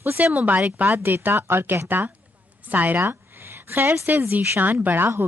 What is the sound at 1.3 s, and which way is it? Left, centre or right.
Speech, right.